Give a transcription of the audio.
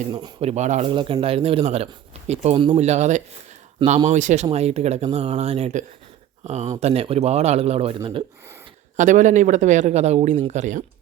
ഒരുപാട് ആളുകളൊക്കെ ഉണ്ടായിരുന്ന ഒരു നഗരം ഇപ്പോൾ ഒന്നുമില്ലാതെ നാമാവശേഷമായിട്ട് കിടക്കുന്ന കാണാനായിട്ട് തന്നെ ഒരുപാട് ആളുകൾ അവിടെ വരുന്നുണ്ട്. അതേപോലെ തന്നെ ഇവിടുത്തെ വേറൊരു കഥ കൂടി നിങ്ങൾക്കറിയാം.